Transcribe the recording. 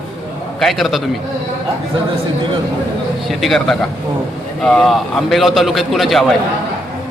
काय करता तुम्ही? सध्या शेती करतो. शेती करता का? हो. आंबेगाव तालुक्यात कुणाची हवा आहे?